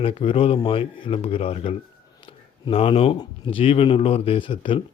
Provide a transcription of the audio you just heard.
எனக்கு விரோதமாய் எழும்புகிறார்கள். நானோ ஜீவனுள்ளோர் தேசத்தில்.